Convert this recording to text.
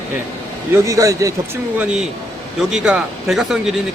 예. 여기가 이제 겹친 구간이 여기가 대각선 길이니까.